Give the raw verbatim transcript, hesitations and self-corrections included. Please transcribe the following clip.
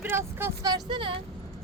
Biraz kas versene.